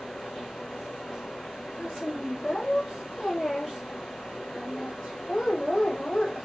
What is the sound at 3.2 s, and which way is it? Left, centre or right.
Speech, centre.